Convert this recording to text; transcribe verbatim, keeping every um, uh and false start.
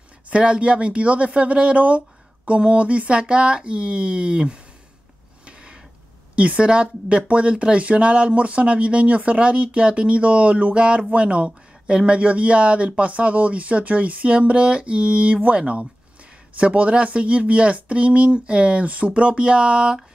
Será el día veintidós de febrero, como dice acá, y, y será después del tradicional almuerzo navideño Ferrari que ha tenido lugar, bueno, el mediodía del pasado dieciocho de diciembre. Y bueno, se podrá seguir vía streaming en su propia.